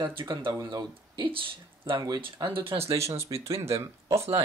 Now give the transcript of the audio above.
That you can download each language and do translations between them offline.